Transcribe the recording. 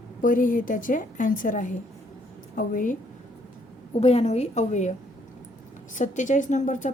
परी हे त्याचे ॲन्सर आहे. अव्ययी, उभयान्वयी अव्यय. 47 नंबरचा.